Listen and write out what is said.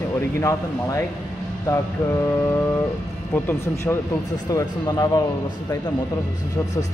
Originál, ten malý, tak potom jsem šel tou cestou, jak jsem tam dával vlastně tady ten motor, tak jsem šel cestou.